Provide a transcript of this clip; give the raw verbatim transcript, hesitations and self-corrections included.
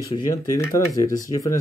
Eixo dianteiro e traseiro. Esse diferencial.